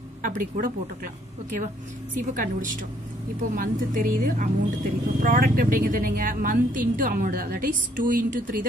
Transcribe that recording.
அப்படி கூட போட்டுக்கலாம். ஓகேவா? இப்போ கண்டுபிடிச்சிட்டோம். இப்போ மந்த் தெரியுது, அமௌண்ட் தெரியுது. இப்போ ப்ராடக்ட் அப்படிங்கிறது என்னங்க? Month into amount, that is 2 into 3.